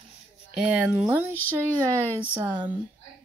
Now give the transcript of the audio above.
And let me show you guys.